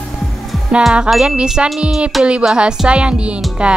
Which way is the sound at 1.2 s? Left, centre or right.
Centre.